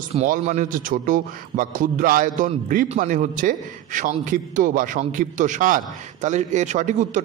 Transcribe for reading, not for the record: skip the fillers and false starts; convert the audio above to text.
Small মানে হচ্ছে ছোট বা ক্ষুদ্র আয়তন, ব্রিফ মানে হচ্ছে সংক্ষিপ্ত বা সংক্ষিপ্ত সার। তাহলে এর সঠিক উত্তর।